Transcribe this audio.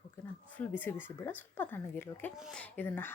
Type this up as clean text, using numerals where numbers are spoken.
ಓಕೆನಾ? ಫುಲ್ ಬಿಸಿ ಬಿಸಿ ಬೇಡ, ಸ್ವಲ್ಪ ತಣ್ಣಗಿರಲಿ. ಓಕೆ, ಇದನ್ನು.